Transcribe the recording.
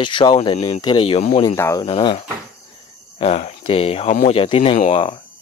Sau thì nên thế là yếu mua lên tàu nó nè, thì họ mua cho tin hành của.